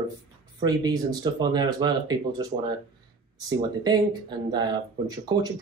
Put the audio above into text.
Freebies and stuff on there as well if people just want to see what they think. And I have a bunch of coaching.